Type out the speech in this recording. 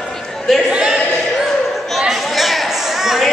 They're 7. Yes!